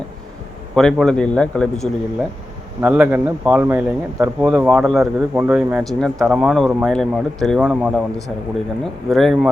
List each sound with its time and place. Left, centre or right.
0.8 s speech: centre
2.8 s speech: centre